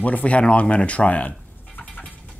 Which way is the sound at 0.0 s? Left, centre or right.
Left.